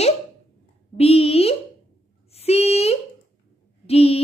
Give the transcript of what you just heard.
B, C, D.